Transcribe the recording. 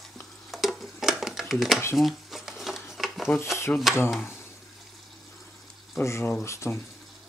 Судя по всему, вот сюда. Пожалуйста.